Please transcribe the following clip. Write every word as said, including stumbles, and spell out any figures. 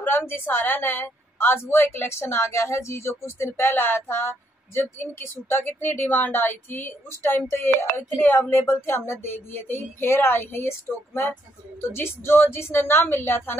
राम जी सारा ने आज वो एक कलेक्शन आ गया है जी जो कुछ दिन पहले आया था, जब इनकी सूटा कितनी डिमांड आई थी उस टाइम तो ये इतने अवेलेबल थे, हमने दे दिए थे, फिर आए हैं ये स्टॉक में। तो जिस जो जिसने ना मिल रहा था।